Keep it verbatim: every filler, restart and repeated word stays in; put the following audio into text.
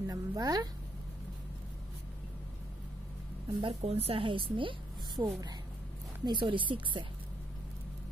Number number कौन सा है इसमें, फोर है, नहीं सॉरी सिक्स है।